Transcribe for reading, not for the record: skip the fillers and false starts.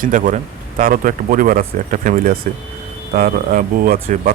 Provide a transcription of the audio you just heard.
চিন্তা করেন, তারও তো একটা পরিবার আছে, একটা ফ্যামিলি আছে, তার বউ আছে।